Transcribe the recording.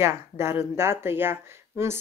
Dar îndată ea însă.